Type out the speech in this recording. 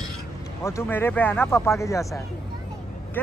और तू मेरे पे है ना, पापा के जैसा है।